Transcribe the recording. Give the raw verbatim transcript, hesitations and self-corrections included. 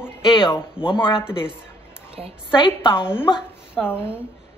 L. One more after this. Okay. Say foam. Foam.